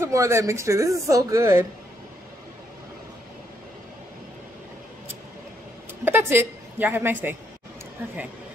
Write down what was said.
Some more of that mixture. This is so good. But that's it. You all have a nice day. Okay.